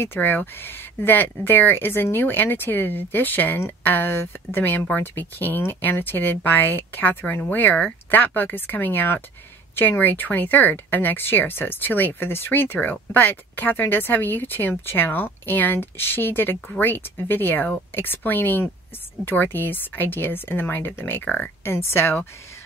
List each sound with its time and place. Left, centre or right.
0.0 s speech: left
21.6 s speech: left